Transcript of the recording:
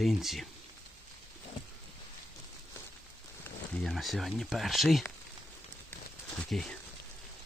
Інці. Я на сьогодні перший. Такий.